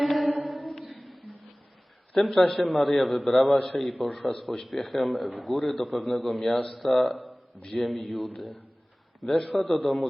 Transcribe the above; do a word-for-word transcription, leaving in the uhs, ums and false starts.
W tym czasie Maryja wybrała się i poszła z pośpiechem w góry do pewnego miasta w ziemi Judy. Weszła do domu.